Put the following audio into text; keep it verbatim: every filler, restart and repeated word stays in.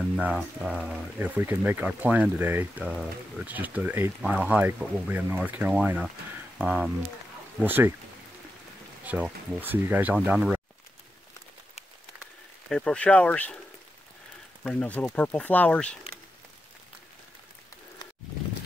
Uh, uh, if we can make our plan today, uh, it's just an eight mile hike, but we'll be in North Carolina. Um, we'll see. So we'll see you guys on down the road. April showers, bring those little purple flowers.